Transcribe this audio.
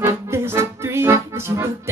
This to three, then she looked.